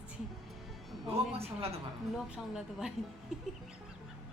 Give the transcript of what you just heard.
লোভ আর সামলাতে পারো না। লোভ সামলাতে পারিনি।